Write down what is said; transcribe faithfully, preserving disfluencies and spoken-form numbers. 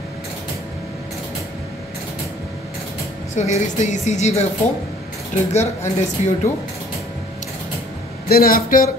So here is the E C G waveform, trigger and S P O two. Then after